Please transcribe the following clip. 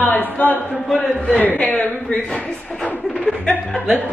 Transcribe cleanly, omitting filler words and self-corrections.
It's not to put it there. Okay, let me breathe for a second. Let